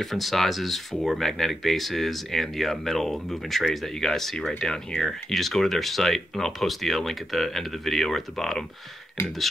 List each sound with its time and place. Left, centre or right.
0.0 s speech: centre; by 5.1 s left
5.3 s speech: centre